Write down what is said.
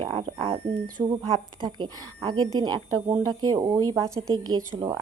আর শুভ ভাবতে থাকে, আগের দিন একটা গুন্ডাকে ওই বাঁচাতে গিয়েছিল।